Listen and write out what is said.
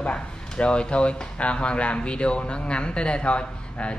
Bạn. Rồi thôi, Hoàng làm video nó ngắn tới đây thôi.